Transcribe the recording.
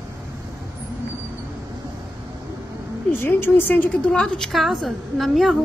Gente, um incêndio aqui do lado de casa, na minha rua.